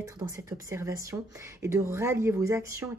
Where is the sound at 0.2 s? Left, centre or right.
Centre.